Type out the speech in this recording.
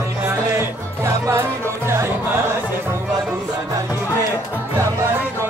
Τα παρηγοριά οι μάχες που βαδούσαν αργιλέ, τα παρηγοριά.